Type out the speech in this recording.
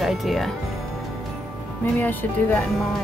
Idea. Maybe I should do that in my